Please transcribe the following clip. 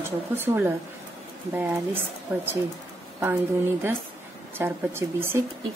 चौको 16, 42 पचे 5 दूनी 10, 4 पचे 20, 1।